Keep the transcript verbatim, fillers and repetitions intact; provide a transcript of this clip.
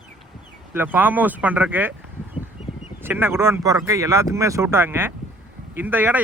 இல்லை farm house பண்ணுறக்கு, சின்ன குடோன் போகிறதுக்கு எல்லாத்துக்குமே சூட்டாங்க இந்த இடம்.